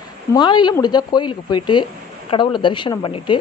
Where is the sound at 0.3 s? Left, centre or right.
Centre.